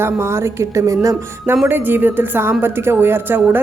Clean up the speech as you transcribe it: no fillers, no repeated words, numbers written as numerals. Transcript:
മാറിക്കിട്ടുമെന്നും നമ്മുടെ ജീവിതത്തിൽ സാമ്പത്തിക ഉയർച്ച ഉടൻ.